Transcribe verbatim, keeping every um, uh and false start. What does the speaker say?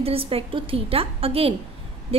Respect to theta again.